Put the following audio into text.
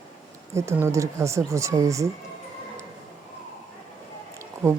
এই তো নদীর কাছে পৌঁছে গেছি। খুব।